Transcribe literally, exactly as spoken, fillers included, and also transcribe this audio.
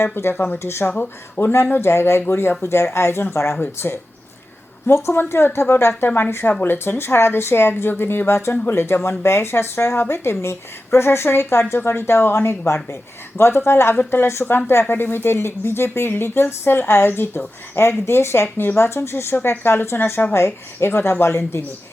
পূজা committee সহ অন্যান্য জায়গায় গড়িয়া পূজার আয়োজন করা হয়েছে। মুখ্যমন্ত্রী অধ্যাপক ডাক্তার মানিক সাহা বলেছেন, সারা দেশে একযোগে নির্বাচন হলে যেমন ব্যয় সাশ্রয় হবে, তেমনি প্রশাসনিক কার্যকারিতাও অনেক বাড়বে। গতকাল আগরতলা সুকান্ত একাডেমিতে বিজেপির লিগ্যাল সেল আয়োজিত এক দেশ এক নির্বাচন শীর্ষক এক আলোচনা সভায় একথা বলেন তিনি।